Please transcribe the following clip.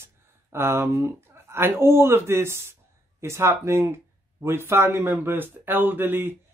And all of this is happening with family members, the elderly.